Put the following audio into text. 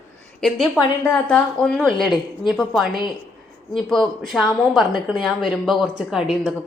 എന്തേ പണിയുണ്ട് താത്ത? ഒന്നുമില്ലടി. ഇനിയിപ്പോൾ ഷാമോൻ പറഞ്ഞിരിക്കണ് ഞാൻ വരുമ്പോൾ കുറച്ച് കടി എന്തൊക്കെ.